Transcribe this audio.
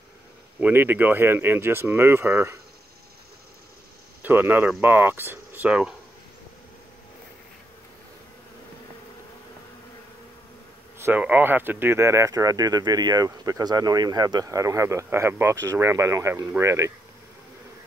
We need to go ahead and just move her to another box. So I'll have to do that after I do the video, because I don't even have the, I don't have the, I have boxes around, but I don't have them ready.